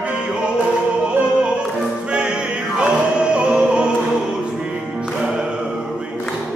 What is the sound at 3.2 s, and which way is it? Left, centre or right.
Music, centre.